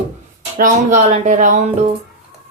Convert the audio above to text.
Round కావాలంటే round.